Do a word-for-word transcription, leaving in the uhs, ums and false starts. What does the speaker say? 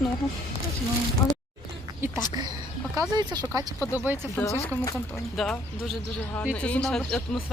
І так, оказується, що Каті подобається в французькому кантоні. Да, дуже-дуже гарно. І інша Дивіться, за нами. Атмосфера.